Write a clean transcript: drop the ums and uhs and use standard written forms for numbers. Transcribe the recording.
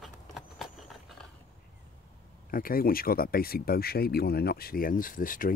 Okay, once you've got that basic bow shape, you want to notch the ends for the string.